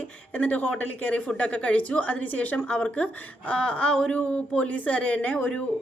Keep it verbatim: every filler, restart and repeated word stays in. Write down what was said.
എന്നിട്ട് ഹോട്ടലിൽ കയറി ഫുഡൊക്കെ കഴിച്ചു. അതിനുശേഷം അവർക്ക് ആ ഒരു പോലീസുകാർ തന്നെ ഒരു.